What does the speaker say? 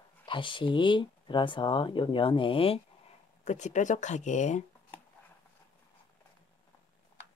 다시 들어서 요 면에 끝이 뾰족하게.